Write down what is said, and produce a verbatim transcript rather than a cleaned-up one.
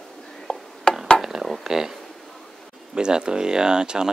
Đó, vậy là ok. Bây giờ tôi uh, cho nó.